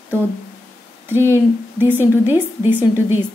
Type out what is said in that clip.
तो 3 this into this, this into this.